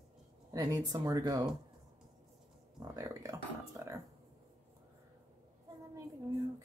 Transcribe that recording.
And it needs somewhere to go. Oh, there we go. That's better. And then maybe we